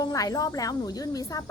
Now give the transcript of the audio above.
ลงหลายรอบแล้วหนูยื่นวีซ่า